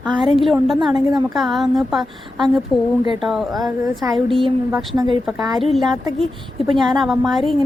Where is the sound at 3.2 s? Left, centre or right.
Centre.